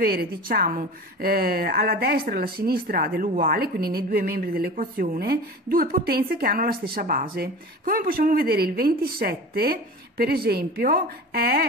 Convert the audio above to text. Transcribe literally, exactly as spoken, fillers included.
Avere, diciamo, eh, alla destra e alla sinistra dell'uguale, quindi nei due membri dell'equazione, due potenze che hanno la stessa base. Come possiamo vedere, il ventisette, per esempio, è